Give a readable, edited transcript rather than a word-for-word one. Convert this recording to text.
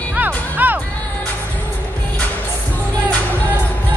Oh, oh!